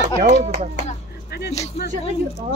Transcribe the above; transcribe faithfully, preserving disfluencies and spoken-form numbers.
क्या और?